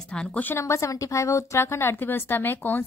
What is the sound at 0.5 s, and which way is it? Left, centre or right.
A woman's voice, left.